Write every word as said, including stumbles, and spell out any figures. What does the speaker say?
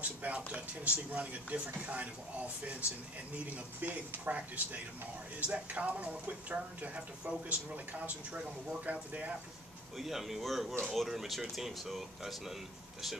About uh, Tennessee running a different kind of offense and, and needing a big practice day tomorrow. Is that common on a quick turn to have to focus and really concentrate on the workout the day after? Well, yeah, I mean, we're, we're an older, mature team, so that's nothing. That shouldn't